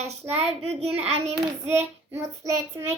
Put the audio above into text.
Arkadaşlar, bugün annemizi mutlu etmek